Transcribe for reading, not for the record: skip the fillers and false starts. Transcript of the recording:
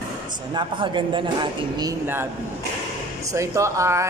So napakaganda ng ating main lobby. So ito ay